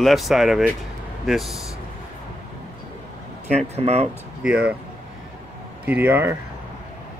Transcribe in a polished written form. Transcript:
Left side of it, this can't come out via PDR.